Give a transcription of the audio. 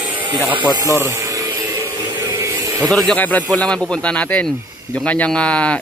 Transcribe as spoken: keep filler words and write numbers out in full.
Pinaka fourth floor. Susunod yung kay Brad Paul naman pupunta natin. Yung kanyang uh,